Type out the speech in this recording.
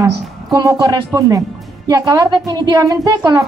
Como corresponde, y acabar definitivamente con la